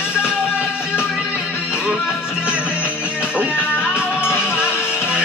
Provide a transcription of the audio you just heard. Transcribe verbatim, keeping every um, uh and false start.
Mm. Oh.